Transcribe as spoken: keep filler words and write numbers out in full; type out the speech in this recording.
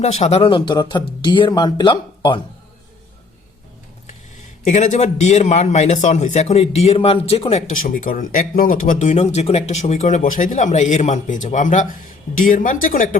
আমরা সাধারণ অন্তর অর্থাৎ ডি এর মান পেলাম ওয়ান। এখানে যেমন ডি এর মান মাইনাস ওয়ান হয়েছে, এখন এই ডি এর মান যে কোনো একটা সমীকরণ, এক নং অথবা দুই নং যে কোনো একটা সমীকরণে বসাই দিলে আমরা এর মান পেয়ে যাবো। আমরা ডি এর মান যে কোনো একটা।